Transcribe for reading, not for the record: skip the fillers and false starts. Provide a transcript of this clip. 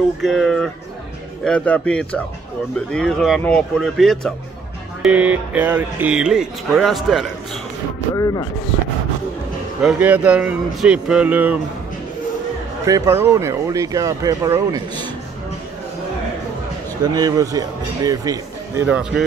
Och äta pizza. Och det är ju sån här Napoli-pizza. Det är i Leeds på det här stället. Very nice. Jag ska äta en trippel pepperoni, olika pepperonis. Ska ni få se, det blir fint. Idag ska vi.